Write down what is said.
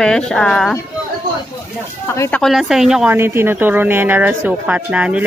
Fresh, pakita ko lang sa inyo kung ano yung tinuturo ni General Sukat na.